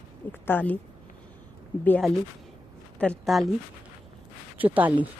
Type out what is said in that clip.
41, 42, 43, 44।